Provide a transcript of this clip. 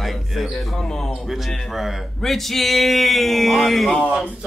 Come on, Richie man. Pryor. Richie!